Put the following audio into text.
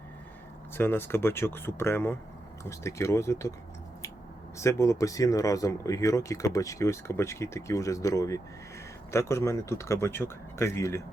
Це у нас кабачок Супремо. Ось такий розвиток. Все було постійно разом. Огірок і кабачки. Ось кабачки такі вже здорові. Також в мене тут кабачок Кавілі.